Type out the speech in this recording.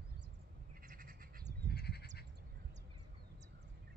(no speech)